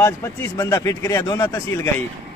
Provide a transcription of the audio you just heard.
आज 25 बंदा फिट करिया दोनों तहसील गई।